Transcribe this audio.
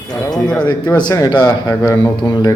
বন্ধুরা দেখতে পাচ্ছেন এটা একবারে নতুন।